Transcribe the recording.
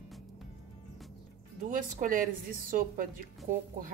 2 colheres de sopa de coco.